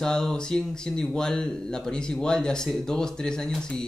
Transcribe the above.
Siguen siendo igual, la apariencia igual de hace 2, 3 años y